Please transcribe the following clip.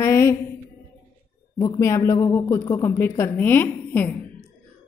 है बुक में आप लोगों को खुद को कंप्लीट करने हैं।